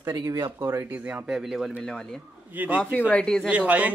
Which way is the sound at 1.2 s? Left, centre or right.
Centre.